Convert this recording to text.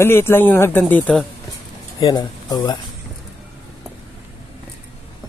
Maliit lang yung hagdan dito. Ayan ah, baba.